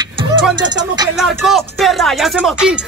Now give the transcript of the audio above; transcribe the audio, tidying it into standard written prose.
Cuando estamos en el arco, perra, ya hacemos team.